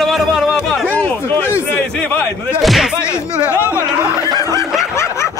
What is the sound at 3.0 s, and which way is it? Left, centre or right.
Speech, left.